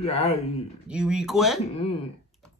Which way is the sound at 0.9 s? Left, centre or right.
Centre.